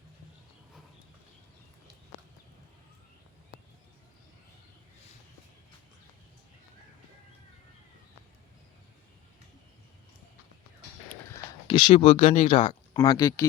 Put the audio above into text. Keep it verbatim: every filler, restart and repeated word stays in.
কৃষি বৈজ্ঞানিকরা আমাকে কি।